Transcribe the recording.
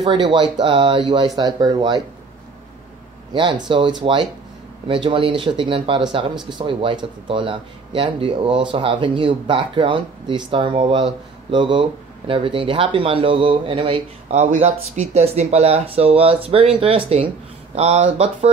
Prefer the white UI style, pearl white. Yan, so it's white. Medyo malinis siya tignan para sa akin. Mas gusto ko yung white sa totoo lang. Yan, we also have a new background, the Starmobile logo and everything, the Happy Man logo. Anyway, we got speed test din pala. So it's very interesting. But first,